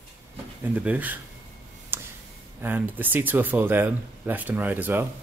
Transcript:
In the boot. And the seats will fold down left and right as well.